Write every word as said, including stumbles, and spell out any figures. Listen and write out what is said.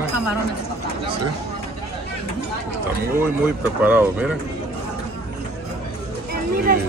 Camarones. Sí. Está muy, muy preparado, miren. Y